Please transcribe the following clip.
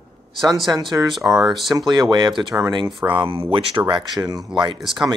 Sun sensors are simply a way of determining from which direction light is coming.